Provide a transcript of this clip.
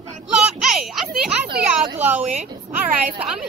Lord, hey, I see y'all glowing. All right, so I'm